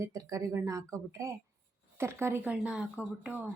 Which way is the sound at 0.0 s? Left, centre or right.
Right.